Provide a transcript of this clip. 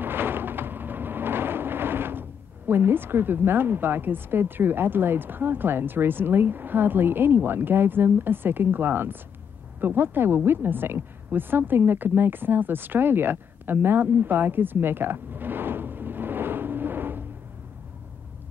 When this group of mountain bikers sped through Adelaide's parklands recently, hardly anyone gave them a second glance. But what they were witnessing was something that could make South Australia a mountain biker's mecca.